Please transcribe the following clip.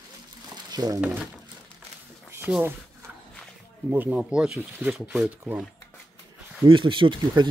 China. Все. Можно оплачивать, и кресло поедет к вам. Но если все-таки вы хотите